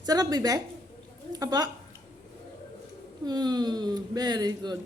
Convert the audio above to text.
Sarap, bebe? Apa? Very good.